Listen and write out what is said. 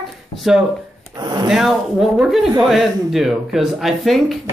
So now what we're going to go ahead and do, because I think